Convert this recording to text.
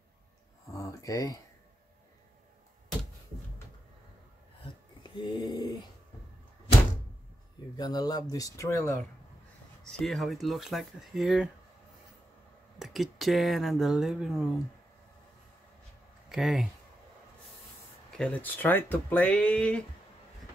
Okay. Okay. You're gonna love this trailer. See how it looks like here? The kitchen and the living room. Okay. Okay, let's try to play.